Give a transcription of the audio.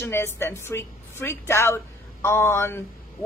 And freaked out on